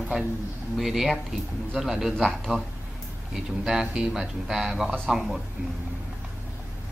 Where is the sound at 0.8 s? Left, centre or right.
Centre.